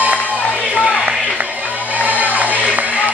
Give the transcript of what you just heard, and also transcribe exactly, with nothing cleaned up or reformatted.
He's able. He's